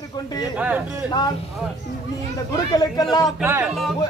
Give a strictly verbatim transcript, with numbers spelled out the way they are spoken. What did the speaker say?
கொண்டு நான் இந்த குருக்களுக்கெல்லாம்.